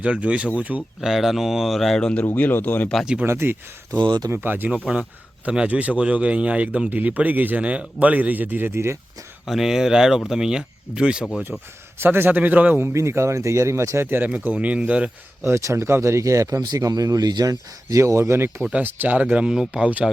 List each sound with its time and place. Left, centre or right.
0.0 s speech: centre
0.8 s speech: centre
2.0 s speech: centre
2.3 s speech: left
3.2 s speech: right
5.5 s speech: centre; by 9.0 s right
9.5 s speech: centre
11.9 s speech: right
12.8 s speech: right
14.3 s speech: centre
15.4 s speech: right
18.7 s speech: right